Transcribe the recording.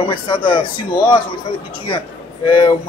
Uma estrada sinuosa, uma estrada que tinha uma